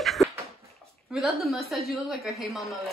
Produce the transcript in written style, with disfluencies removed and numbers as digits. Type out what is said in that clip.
Without the mustache, you look like a Hey Mama.